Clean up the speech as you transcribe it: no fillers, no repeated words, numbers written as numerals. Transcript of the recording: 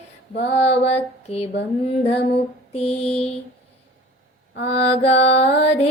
ಭಾವಕ್ಕೆ ಬಂಧ ಮುಕ್ತಿ. ಆಗಾಧೆ.